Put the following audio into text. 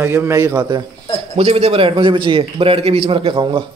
Maggi खाते हैं। मुझे भी दे ब्रेड, मुझे भी चाहिए, ब्रेड के बीच में रख के खाऊंगा।